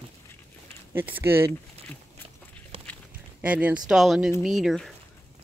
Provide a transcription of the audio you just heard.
It's good. I had to install a new meter.